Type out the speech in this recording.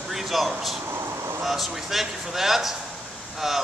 Breeds ours. So we thank you for that.